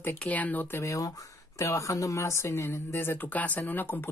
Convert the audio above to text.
Tecleando, te veo trabajando más desde tu casa, en una computadora.